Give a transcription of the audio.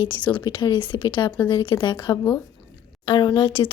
এই চিতল পিঠার রেসিপিটা আপনাদেরকে দেখাবো। আর ওনার চিতল